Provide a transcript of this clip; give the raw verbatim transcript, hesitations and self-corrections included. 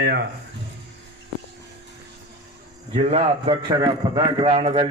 ಜಿಲ್ಲಾ ಅಧ್ಯಕ್ಷರ ಪದಗ್ರಹಣದಲ್ಲಿ.